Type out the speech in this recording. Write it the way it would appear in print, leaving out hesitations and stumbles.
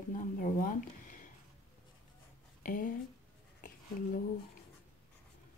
Number 1,